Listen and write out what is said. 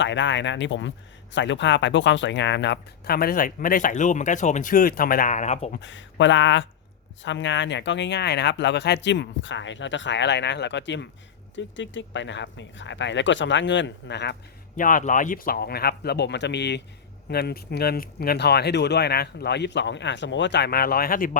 ส่ได้นะนี่ผมใส่รูปภาพไปเพื่อความสวยงามนะครับ ถ้าไม่ได้ใส่รูปมันก็โชว์เป็นชื่อธรรมดานะครับผมเวลา ทำงานเนี่ยก็ง่ายๆนะครับ เราก็แค่จิ้มขายเราจะขายอะไรนะเราก็จิ้มจึ๊กจึ๊กจึ๊กไปนะครับนี่ขายไปแล้วกดชำระเงินนะครับ ยอด 122 นะครับ ระบบมันจะมีเงินทอนให้ดูด้วยนะ122อ่ะสมมติว่าจ่ายมา 150